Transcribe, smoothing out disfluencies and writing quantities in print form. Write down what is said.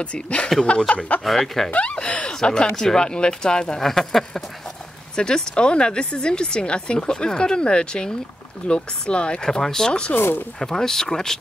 You. Towards me. Okay. So I can't do right and left either. So just, oh, now this is interesting. I think what we've got emerging looks like a bottle. Have I scratched